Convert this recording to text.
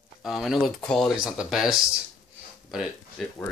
I know the quality is not the best, but it works.